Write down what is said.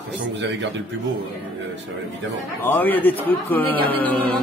De toute façon, vous avez gardé le plus beau, hein, ça, évidemment. Oh, il y a des trucs. On a gardé nos moments.